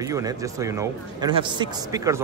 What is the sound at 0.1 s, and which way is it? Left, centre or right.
A man's voice, centre.